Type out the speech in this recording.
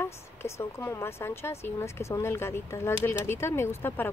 Que son como más anchas y unas que son delgaditas. Las delgaditas me gustan para